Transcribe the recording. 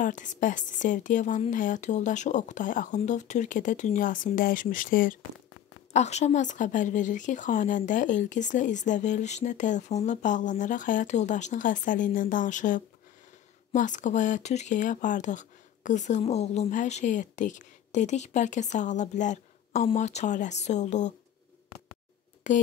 Artist Bəsti Sevdiyevanın həyat yoldaşı Oqtay Axundov Türkiyədə dünyasını dəyişmişdir. Axşam az xəbər verir ki, xanəndə Elgizlə İzlə verilişinə telefonla bağlanaraq həyat yoldaşının xəstəliyindən danışıb. Moskvaya, Türkiyəyə apardıq. Qızım, oğlum, hər şey etdik. Dedik bəlkə sağala bilər, amma çarəsiz oldu. Qeyd.